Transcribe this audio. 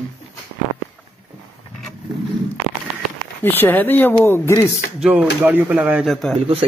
ये शहद है या वो ग्रीस जो गाड़ियों पे लगाया जाता है? बिल्कुल सही।